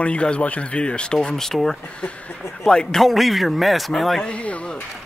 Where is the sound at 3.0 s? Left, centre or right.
Centre.